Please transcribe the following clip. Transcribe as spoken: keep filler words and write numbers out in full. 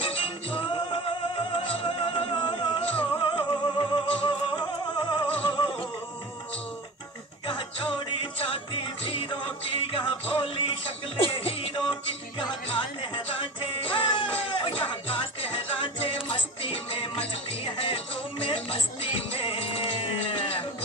यहाँ चौड़ी छाती वीरों की, यहाँ भोली शक्लें हीरो की, यहाँ गाते हैं रांझे, यहाँ गाते हैं रांझे, मस्ती में मचती है धूम बस्ती में।